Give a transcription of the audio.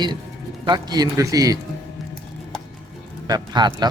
น่ากินดูสิ แบบผัดแล้ว